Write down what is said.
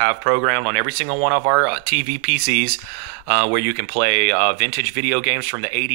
Have programmed on every single one of our TV PCs where you can play vintage video games from the 80s.